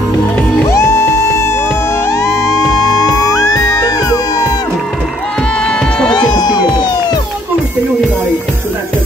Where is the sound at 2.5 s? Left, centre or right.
Left.